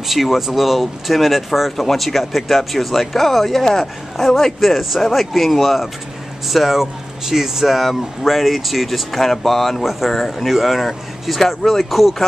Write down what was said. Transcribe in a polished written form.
She was a little timid at first, but once she got picked up, she was like, oh yeah, I like this. I like being loved. So she's ready to just kind of bond with her new owner. She's got really cool